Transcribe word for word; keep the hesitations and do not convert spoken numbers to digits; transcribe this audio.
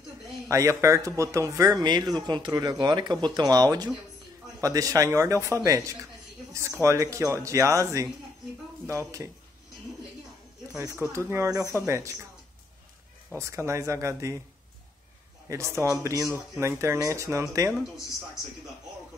Aí aperta o botão vermelho do controle agora, que é o botão áudio, para deixar em ordem alfabética. Escolhe aqui, ó, de A a Z, dá OK. Aí ficou tudo em ordem alfabética. Olha os canais H D. Eles estão abrindo na internet, na antena.